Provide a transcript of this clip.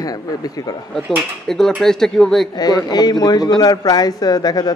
হ্যাঁ, বিক্রি করা। তো এগুলোর প্রাইসটা কিভাবে কি করেন? এই মহিষগুলোর প্রাইস দেখা যাচ্ছে।